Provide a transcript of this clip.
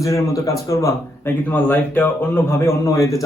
হুজুরের মতো কাজ করবা, নাকি তোমার লাইফটা অন্যভাবে অন্য ওয়েতে।